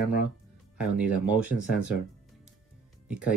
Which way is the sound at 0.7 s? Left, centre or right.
Centre.